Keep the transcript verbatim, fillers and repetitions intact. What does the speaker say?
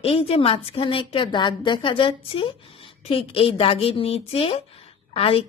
এই যে মাঝখানে একটা দাগ দেখা যাচ্ছে, ঠিক এই দাগের নিচে আরেক।